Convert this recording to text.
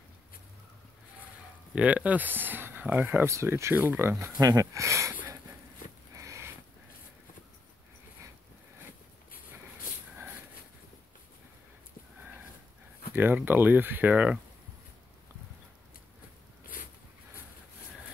Yes, I have three children. Gerda live here.